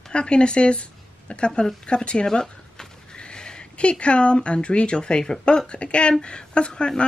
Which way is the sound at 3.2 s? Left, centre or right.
Left.